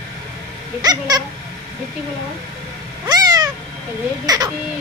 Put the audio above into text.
बिट्टी बोलावा, बिट्टी बोलावा, हे बिट्टी।